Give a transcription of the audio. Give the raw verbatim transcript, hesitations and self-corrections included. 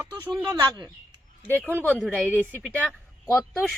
কত সুন্দর লাগে। দেখুন বন্ধুরা, এই রেসিপিটা কত।